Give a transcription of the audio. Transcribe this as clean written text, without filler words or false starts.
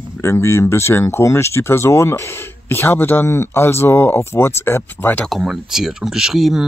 Irgendwie ein bisschen komisch, die Person. Ich habe dann also auf WhatsApp weiter kommuniziert und geschrieben.